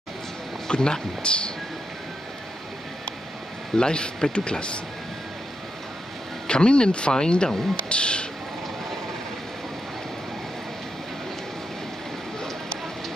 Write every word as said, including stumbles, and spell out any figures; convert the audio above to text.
Guten Abend. Live bei Douglas. Come in and find out.